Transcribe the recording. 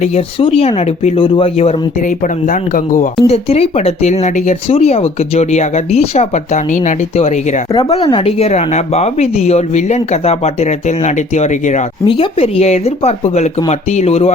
நடிகர் சூர்யா நடிப்பில் உருவாகி வரும் திரைப்படம் தான் கங்குவா. இந்த திரைப்படத்தில் நடிகர் சூர்யாவுக்கு ஜோடியாக தீஷா பத்தானி நடித்து வருகிறார். பிரபல நடிகரான பாபி தியோல் வில்லன் கதாபாத்திரத்தில் நடித்து வருகிறார். மிகப்பெரிய எதிர்பார்ப்புகளுக்கு மத்தியில் உருவாகி